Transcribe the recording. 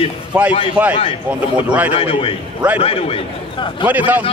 5-5 on the board right away. Right away. 20,000.